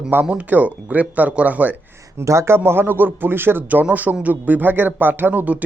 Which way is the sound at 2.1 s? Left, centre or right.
Right.